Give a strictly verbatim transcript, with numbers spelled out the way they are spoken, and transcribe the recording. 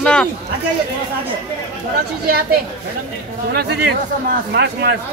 ना। आ जाइए थोड़ा सा आगे। सोनाक्षी जी यहाँ पे। Sonakshi ji mask mask.